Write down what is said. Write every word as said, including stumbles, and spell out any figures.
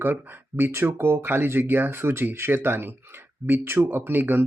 વિકલ્પ: બિચ્છુ કો ખાલી જગ્યા સૂઝી, શેતાની. બિચ્છુ અપની ગંદી.